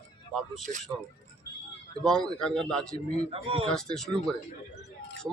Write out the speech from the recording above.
বাবলু শেখ সহ এবং এখানকার নাজিম মীর, বিকাশ থেকে শুরু করে।